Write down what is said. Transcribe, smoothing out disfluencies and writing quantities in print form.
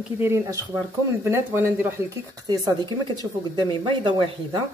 كي دايرين؟ اش أخباركم البنات؟ بغينا نديرو واحد الكيك اقتصادي كما كتشوفوا قدامي، بيضة واحدة.